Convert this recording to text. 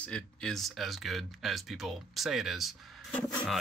It is as good as people say it is.